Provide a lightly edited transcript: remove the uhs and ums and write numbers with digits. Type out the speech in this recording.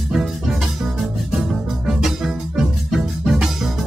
(no speech)